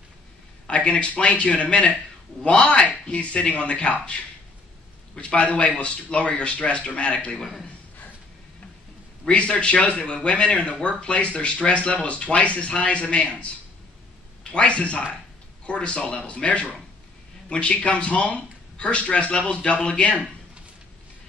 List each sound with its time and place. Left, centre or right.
0.7 s a sound: left
1.1 s speech: left
5.1 s speech: left
9.3 s a man's voice: left